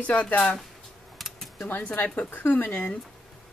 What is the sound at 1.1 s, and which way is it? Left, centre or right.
Typing, centre.